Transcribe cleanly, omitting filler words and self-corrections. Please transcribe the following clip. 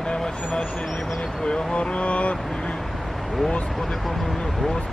Немочі наші імені Твого ради. Господи, помилуй, Господи.